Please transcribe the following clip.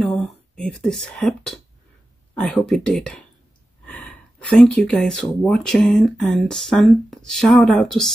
Know if this helped. I hope it did. Thank you guys for watching, and shout out to.